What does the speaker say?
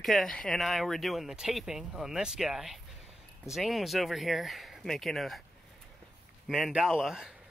And I were doing the taping on this guy. Zane was over here making a mandala.